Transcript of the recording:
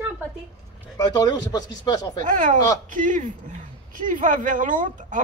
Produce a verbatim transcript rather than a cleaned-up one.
Un pâté. Bah attends Léo, c'est pas ce qui se passe en fait. Alors, Ah. qui, qui va vers l'autre?